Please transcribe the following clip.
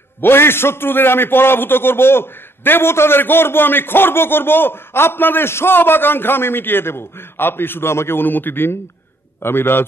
বহিঃশত্রুদের আমি পরাভূত করব, দেবতাদের গর্ব আমি খর্ব করব, আপনাদের সব আকাঙ্ক্ষা আমি মিটিয়ে দেব। আপনি শুধু আমাকে অনুমতি দিন, আমি রাজ।